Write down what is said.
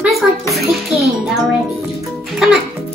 Mine's like breaking already. Come on.